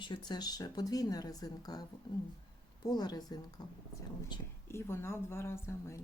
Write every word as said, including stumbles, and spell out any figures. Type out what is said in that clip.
Що це ж подвійна резинка, ну, пола резинка ця, і вона в два рази менша.